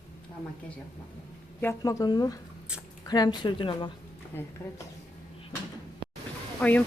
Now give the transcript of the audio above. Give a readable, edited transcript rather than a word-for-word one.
Daha makyaj yapmadım. Yapmadın mı? Krem sürdün ama. Evet, krem sürdüm. Ayın.